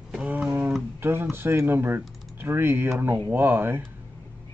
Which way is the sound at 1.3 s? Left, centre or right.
Right.